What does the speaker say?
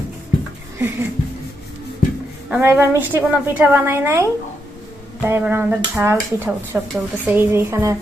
আমরা এবার মিষ্টি কোনো পিঠা বানাই নাই, তাই এবার আমাদের ঝাল পিঠা উৎসব চলতেছে। এই যে এখানে।